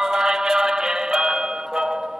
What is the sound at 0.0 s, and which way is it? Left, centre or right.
Music, centre.